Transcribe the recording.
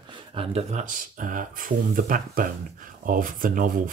And that's formed the backbone of the novel.